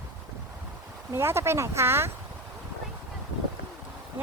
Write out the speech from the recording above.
เมย่าจะไปไหนคะ?